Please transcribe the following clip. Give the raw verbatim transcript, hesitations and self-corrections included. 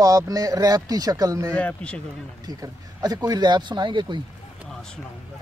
आपने रैप की शक्ल में। रैप की शक्ल में। ठीक है। अच्छा, कोई रैप सुनाएंगे कोई? हाँ, सुनाऊंगा।